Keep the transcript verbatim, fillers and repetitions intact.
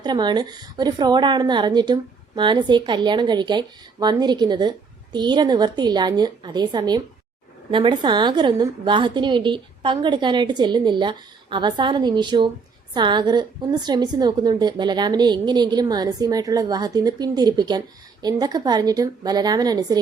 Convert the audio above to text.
മാത്രമാണ് ഒരു ഫ്രോഡാണെന്ന് അറിഞ്ഞിട്ടും മാനസയെ കല്യാണം കഴിക്കാൻ വന്നിരിക്കുന്നത് തീരെ നിവർത്തിയില്ലാഞ്ഞ്. അതേസമയം നമ്മുടെ സാഗറൊന്നും വിവാഹത്തിന് വേണ്ടി പങ്കെടുക്കാനായിട്ട് ചെല്ലുന്നില്ല. അവസാന നിമിഷവും സാഗർ ഒന്ന് ശ്രമിച്ചു നോക്കുന്നുണ്ട് ബലരാമനെ എങ്ങനെയെങ്കിലും മാനസികമായിട്ടുള്ള വിവാഹത്തിൽ നിന്ന് പിന്തിരിപ്പിക്കാൻ. എന്തൊക്കെ പറഞ്ഞിട്ടും ബലരാമൻ അനുസരിക്കും.